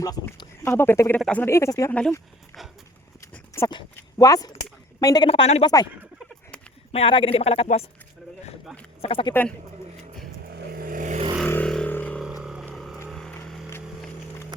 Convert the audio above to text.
Aba, perte gid taas na di kaysa sa pihak, dalom. Sak. Buwas. May indi gid makapanaw ni buwas, pay. May ara gid indi makalakat buwas. Sa kasakitan.